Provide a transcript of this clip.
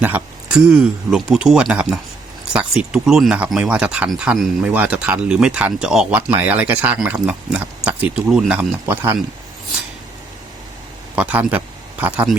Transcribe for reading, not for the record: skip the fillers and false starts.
นะครับ คือหลวงปู่ทวดนะครับนะศักดิ์สิทธิ์ทุกรุ่นนะครับ ไม่ว่าจะทันท่าน ไม่ว่าจะทันหรือไม่ทันจะออกวัดไหนอะไรก็ช่างนะครับเนาะนะครับศักดิ์สิทธิ์ทุกรุ่นนะครับนะเพราะท่าน แบบพระท่านมี